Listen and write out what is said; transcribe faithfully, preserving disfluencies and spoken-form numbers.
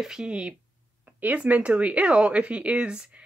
If he is mentally ill, if he is